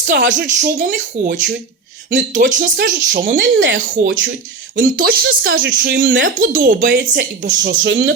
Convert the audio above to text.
Скажуть, що вони хочуть. Вони точно скажуть, що вони не хочуть. Вони точно скажуть, що їм не подобається, і що їм не